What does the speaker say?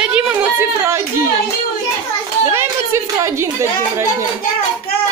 Дадим ему цифру 1. Давай ему цифру 1 дадим, родня.